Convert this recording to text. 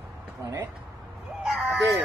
Mana? Oke.